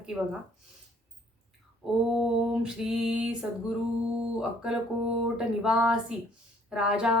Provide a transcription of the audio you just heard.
की बघा. ओम श्री सद्गुरु अक्कलकोट निवासी राजा.